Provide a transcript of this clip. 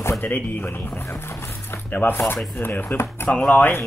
ควรจะได้ดีกว่านี้นะครับ แต่ว่าพอไปเสนอปุ๊บ200